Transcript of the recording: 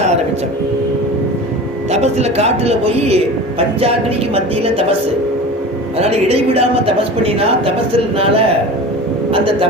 ஆரம்பிச்சான். தபசுல காட்டுல போய் பஞ்சாக்னிக்கு மத்தியில தபசு. அதனால இடைவிடாம தபஸ் பண்ணினா தபசுனால அந்த